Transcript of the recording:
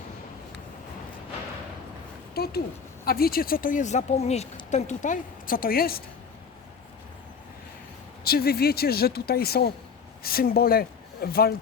To tu. A wiecie, co to jest za pomnik ten tutaj? Co to jest? Czy wy wiecie, że tutaj są symbole walki?